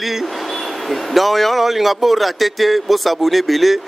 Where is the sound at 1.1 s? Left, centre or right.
Centre.